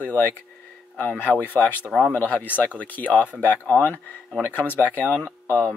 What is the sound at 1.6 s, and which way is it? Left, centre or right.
Speech, left.